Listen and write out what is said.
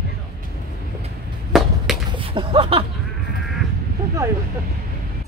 高いわ。